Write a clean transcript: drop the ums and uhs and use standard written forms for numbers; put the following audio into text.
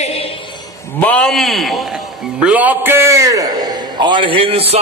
बम, blockade और हिंसा।